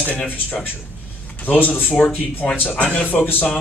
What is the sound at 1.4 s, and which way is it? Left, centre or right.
A man's voice, left.